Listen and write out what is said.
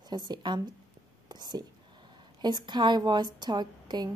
Said the MC, his kind voice talking.